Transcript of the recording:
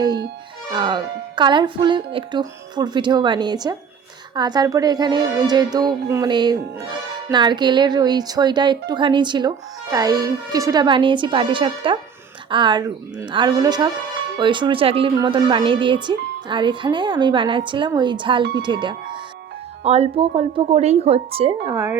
এই কালারফুল একটু পুরপিঠেও বানিয়েছে। আর তারপরে এখানে যেহেতু মানে নারকেলের ওই ছইটা একটুখানি ছিল, তাই কিছুটা বানিয়েছি পাটিসাপটা, আরগুলো সব ওই সরু চাকলির মতন বানিয়ে দিয়েছি। আর এখানে আমি বানাচ্ছিলাম ওই ঝাল পিঠেটা, অল্প অল্প করেই হচ্ছে। আর।